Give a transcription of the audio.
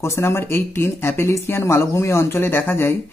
Question number 18, অ্যাপেলেশিয়ান মালভূমি অঞ্চলে দেখা যায়।